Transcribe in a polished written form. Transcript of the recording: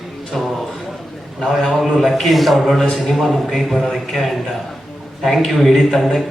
So ನಾವು ಯಾವಾಗಲೂ lucky, ಇಂಥ ಒಳ್ಳೊಳ್ಳೆ ಸಿನಿಮಾ ನಮ್ಮ ಕೈಗೆ ಬರೋದಕ್ಕೆ. And thank you ಇಡೀ ತಂಡಕ್ಕೆ.